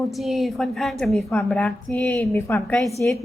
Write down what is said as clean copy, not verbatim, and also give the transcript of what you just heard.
ที่ค่อนข้างจะมีความรักที่มีความใกล้ชิด